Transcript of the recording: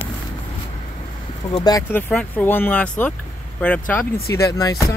We'll go back to the front for one last look. Right up top, you can see that nice sun.